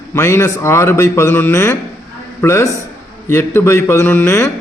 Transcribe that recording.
Minus 6 by 11 plus 8 by 11.